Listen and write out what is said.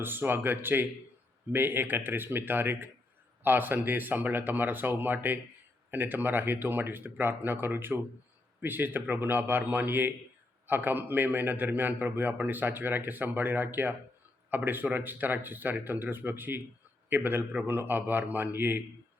સ્વાગત છે. મે 31મી તારીખ. આ સંદેશ સાંભળનાર તમારા સૌ માટે અને તમારા હેતુ માટે વિશેષ પ્રાર્થના કરું છું. વિશેષ પ્રભુનો આભાર માનીએ. આખા મે મહિના દરમિયાન પ્રભુએ આપણને સાચવી રાખ્યા, સંભાળી રાખ્યા, આપણે સુરક્ષિત રાખી, સારી તંદુરસ્ત બક્ષી, એ બદલ પ્રભુનો આભાર માનીએ.